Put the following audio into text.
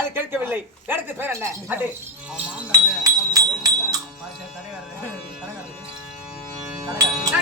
கேட்கவில்லை. இடத்து பேர் என்ன? அது.